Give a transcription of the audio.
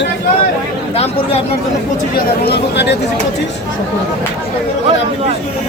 দাম পড়বে আপনার জন্য 25,000। ওনাকে কাটিয়ে দিয়েছি 25, আপনি 20।